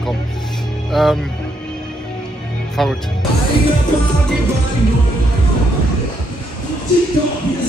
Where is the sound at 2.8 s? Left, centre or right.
Centre.